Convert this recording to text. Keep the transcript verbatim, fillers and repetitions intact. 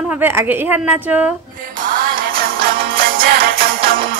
হবে, আগে ইহান নাচো।